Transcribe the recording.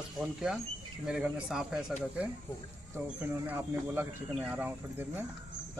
Phone किया कि मेरे घर में सांप है ऐसा करके, तो फिर उन्होंने आपने बोला कि ठीक है मैं आ रहा हूँ थोड़ी देर में।